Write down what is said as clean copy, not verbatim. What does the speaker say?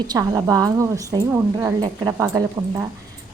చాలా బాగా వస్తాయి. ఉండ్రాళ్ళు ఎక్కడ పగలకుండా.